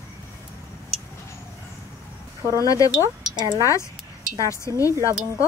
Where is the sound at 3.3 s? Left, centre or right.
Right.